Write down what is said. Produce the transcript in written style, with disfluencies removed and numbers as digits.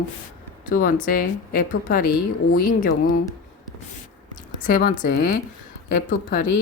두 번째 F8이 5인 경우, 세 번째 F8이